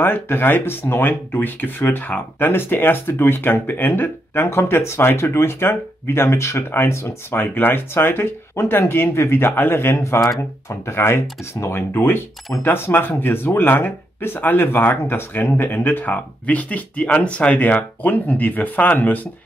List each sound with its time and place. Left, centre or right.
0.0 s speech: left